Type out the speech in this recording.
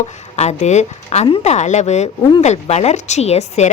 அது அந்த அளவு உங்கள் வளர்ச்சியை.